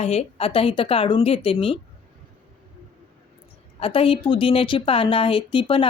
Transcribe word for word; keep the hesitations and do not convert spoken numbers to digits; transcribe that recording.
आहे. आता इथं काढून घेते मी. आता ही पुदिन्याची पानं आहेत ती पण.